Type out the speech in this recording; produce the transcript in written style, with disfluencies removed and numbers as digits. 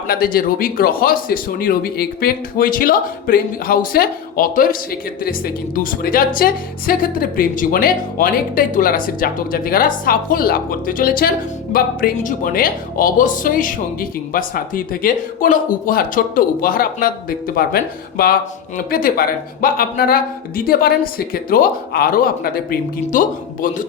আপনাদের যে রবি গ্রহ, সে শনি রবি এফেক্ট হয়েছিল প্রেম হাউসে, অতএব সেক্ষেত্রে সে কিন্তু সরে যাচ্ছে। সেক্ষেত্রে প্রেম জীবনে অনেকটাই তুলা রাশির জাতক জাতিকারা সাফল্য লাভ করতে চলেছেন বা প্রেম জীবনে অবশ্যই সঙ্গী কিংবা সাথী থেকে কোনো উপহার, ছোট্ট উপহার আপনার দেখতে পারবেন বা পেতে পারেন বা আপনারা দিতে পারেন। সেক্ষেত্রেও আরও আপনাদের প্রেম কিন্তু বন্ধুত্ব।